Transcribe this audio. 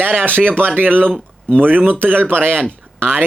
എല്ലാ രാഷ്ട്രീയ പാർട്ടികളിലും മൊഴിമുത്തുകൾ പറയാൻ.